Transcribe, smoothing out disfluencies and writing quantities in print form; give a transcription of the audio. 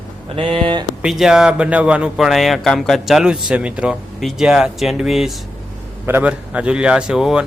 અને પીઝા બનાવવાનું પણ અહીંયા કામકાજ ચાલુ જ છે મિત્રો. પીઝા, સેન્ડવીચ, બરાબર. આ જોઈ લો, આ છે ઓવન.